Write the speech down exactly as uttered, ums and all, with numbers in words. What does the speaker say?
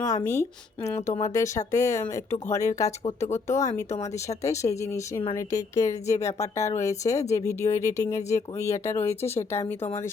আমি তোমাদের সাথে একটু ঘরের কাজ করতে করতেও আমি তোমাদের সাথে সেই জিনিস, মানে টেকের যে ব্যাপারটা রয়েছে, যে ভিডিও এডিটিংয়ের যে ইয়েটা রয়েছে, সেটা আমি তোমাদের।